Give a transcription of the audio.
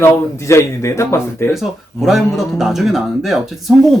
나온 디자인인데 딱 봤을 때. 그래서 고라이온보다 더 나중에 나왔는데 어쨌든 성공은.